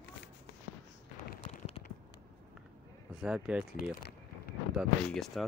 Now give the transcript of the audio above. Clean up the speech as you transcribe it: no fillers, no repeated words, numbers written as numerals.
За 5 лет. Дата регистрации.